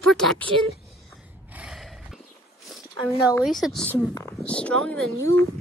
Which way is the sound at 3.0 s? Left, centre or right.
Centre.